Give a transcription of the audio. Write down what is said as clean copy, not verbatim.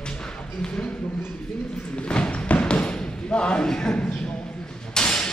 Infinity Infinity. Nein.